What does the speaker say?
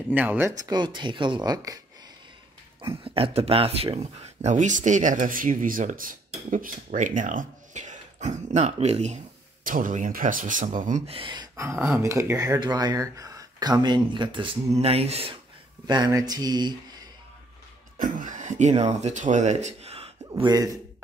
Now let's go take a look at the bathroom. Now we stayed at a few resorts. Oops, right now. Not really totally impressed with some of them. You got your hair dryer. Come in, you got this nice vanity, you know, the toilet with